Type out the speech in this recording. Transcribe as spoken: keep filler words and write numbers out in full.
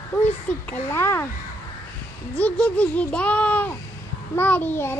உசிக்கலாம் ஜிகு ஜிகுடே மாடியர்.